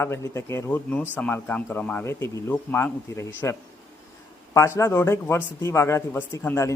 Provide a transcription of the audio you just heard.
વહેલી તકે રોડનું સમારકામ કરવામાં આવે તેવી લોક માંગ ઉઠી રહી છે. પાછલા દોઢેક વર્ષથી વાગરાથી વસ્તી ખંડાલી.